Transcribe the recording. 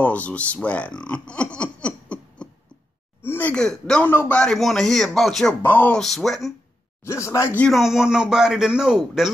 Balls was sweating. Nigga, don't nobody want to hear about your balls sweating. Just like you don't want nobody to know the